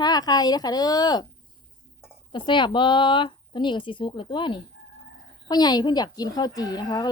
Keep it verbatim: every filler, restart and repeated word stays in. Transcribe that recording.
ท่าไข่นะคะเด้อ แต่แซ่บบ่ตัวนี้ก็สิสุกแล้วตัวนี่ พ่อใหญ่เพิ่นอยากกินข้าวจี่นะคะ